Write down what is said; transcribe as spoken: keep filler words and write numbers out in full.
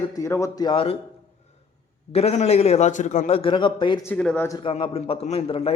இருபத்தி ஆறு கிரக நிலைகள் ஏதாச்சும் இருக்காங்க, கிரக பயிற்சிகள் ஏதாச்சும் இருக்காங்க அப்படின்னு பார்த்தோம்னா இந்த ரெண்டாயிரத்தி.